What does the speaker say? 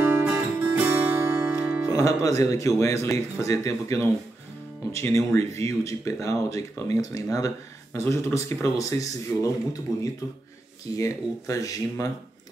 Fala rapaziada, aqui é o Wesley. Fazia tempo que eu não tinha nenhum review de pedal, de equipamento, nem nada. Mas hoje eu trouxe aqui para vocês esse violão muito bonito, que é o Tagima.